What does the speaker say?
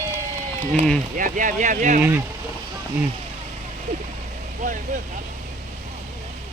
เยี่ยมเยี่ยมเยี่ยมเยี่ยม อืม